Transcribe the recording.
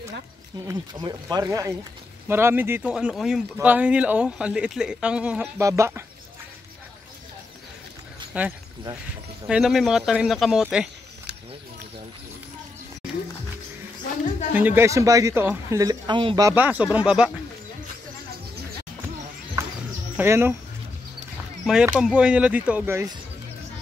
Amoy bar nga eh. Marami dito ano, oh, yung bahay nila oh, ang liit-liit, ang baba. Ay. Ayun na may mga tanim ng kamote. Yun yung guys yung bahay dito oh. Ang baba, sobrang baba. Ayan oh. Mahirap ang buhay nila dito oh guys.